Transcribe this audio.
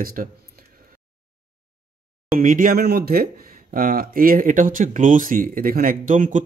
মিডিয়ামের মধ্যে এটা হচ্ছে গ্লোসি, দেখুন একদম।